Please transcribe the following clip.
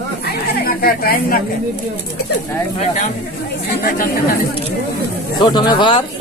Time ना। छोट में भर।